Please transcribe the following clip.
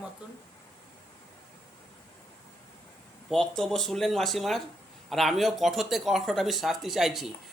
মতন। বক্তব্য শুনলেন মাসিমার, আর আমিও কঠোরতে কঠোর আমি শাস্তি চাইছি।